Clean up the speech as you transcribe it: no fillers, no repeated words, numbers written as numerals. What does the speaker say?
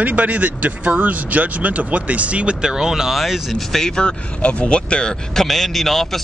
Anybody that defers judgment of what they see with their own eyes in favor of what their commanding officer